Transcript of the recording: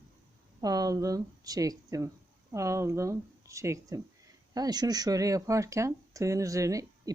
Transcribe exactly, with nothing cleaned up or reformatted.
Aldım, çektim, aldım, çektim. Yani şunu şöyle yaparken tığın üzerine.